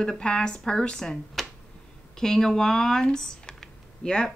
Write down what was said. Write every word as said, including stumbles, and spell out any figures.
The past person. King of Wands. Yep.